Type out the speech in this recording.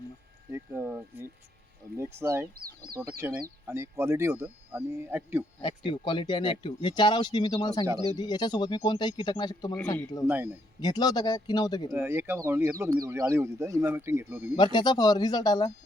एक लेक्सा आहे, प्रोटेक्शन आहे आणि एक क्वालिटी होतं आणि active. Active, quality आणि ॲक्टिव्ह, हे चार औषधी मी तुम्हाला सांगितली होती. याच्यासोबत मी कोणताही कीटकनाशक तुम्हाला सांगितलं होतं? नाही. घेतलं होतं का की नव्हतं घेतलं? एका फवारणी घेतलं होतं मी, थोडी आळी होती तर इमामेक्टिन घेतलं होतं मी. बरं, त्याचा फवार रिझल्ट आला?